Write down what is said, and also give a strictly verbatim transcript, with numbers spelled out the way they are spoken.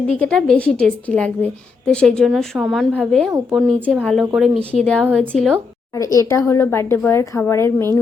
দিকেটা বেশি টেস্টি লাগবে। তো সেই জন্য সমানভাবে উপর নিচে ভালো করে মিশিয়ে দেওয়া হয়েছিল। আর এটা হলো বার্থডে বয়ের খাবারের মেনু।